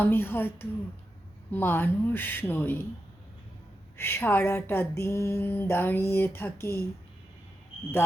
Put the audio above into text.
আমি হয়তো মানুষ নই, সারাটা দিন দাঁড়িয়ে থাকি।